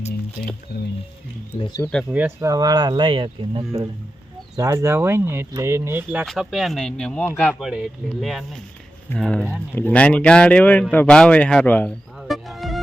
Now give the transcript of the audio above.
કરવાની એટલે છૂટક વેચવા વાળા લઈ શકે, નકર ઝાઝા હોય ને એટલે એને એટલા ખપે નહીં ને મોંઘા પડે એટલે લે નહીં. હા, એટલે નાની ગાડી હોય ને તો ભાવ સારો આવે. ભાવે.